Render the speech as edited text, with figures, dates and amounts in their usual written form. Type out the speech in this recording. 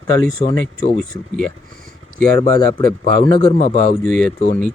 4824 રૂપિયા. ત્યારબાદ આપણે ભાવનગરમાં ભાવ જોઈએ તો.